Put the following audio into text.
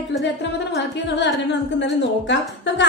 എത്രമാത്രം വർക്ക് ചെയ്യുന്നുള്ളത് അറിയണം. നമുക്ക് എന്തായാലും നോക്കാം. നമുക്ക്.